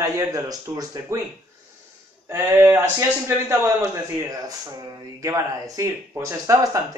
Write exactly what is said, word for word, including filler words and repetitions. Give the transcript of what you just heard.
De los tours de Queen. Eh, así a simple vista podemos decir, ¿y qué van a decir? Pues está bastante.